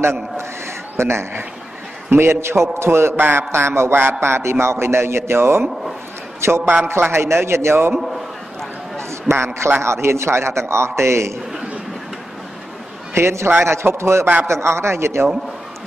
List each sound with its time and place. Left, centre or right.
0.0 s a man's voice: right
9.3 s a man's voice: right
13.1 s a man's voice: right
13.5 s a man's voice: right